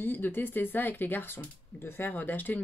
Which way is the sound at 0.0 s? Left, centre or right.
Left.